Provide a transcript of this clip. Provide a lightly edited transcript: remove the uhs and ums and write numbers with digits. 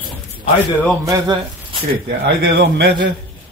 Hay de 2 meses, Cristian, hay de 2 meses.